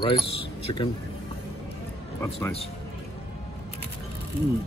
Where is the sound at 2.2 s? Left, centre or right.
Centre.